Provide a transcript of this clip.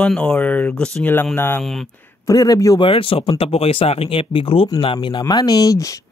Or gusto nyo lang ng free reviewer, so punta po kayo sa aking FB group na minamanage.